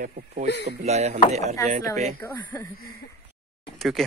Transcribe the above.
फुफ्फो, इसको बुलाया हमने अर्जेंट पे क्योंकि।